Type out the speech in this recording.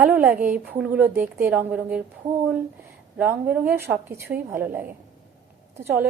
ভালো লাগে এই ফুলগুলো দেখতে, রং বেরঙের ফুল, রং বেরঙের সব কিছুই ভালো লাগে। তো চলো।